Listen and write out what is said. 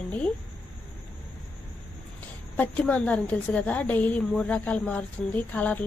అండి. పత్తి మందారం తెలుసు కదా, డైలీ 3 రకాలు మారుతుంది కలర్లు.